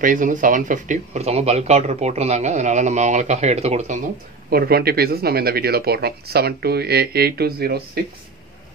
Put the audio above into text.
Price வந்து 750. ஒருத்தவங்க bulk order போட்டிருந்தாங்க, அதனால் நம்ம அவங்களுக்காக எடுத்து கொடுத்துருந்தோம். ஒரு 20 பீசஸ் நம்ம இந்த வீடியோவில் போடுறோம். 728206.